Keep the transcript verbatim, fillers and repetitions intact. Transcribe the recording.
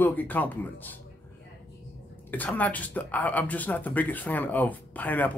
Will get compliments. It's I'm not just the, I, I'm just not the biggest fan of pineapple.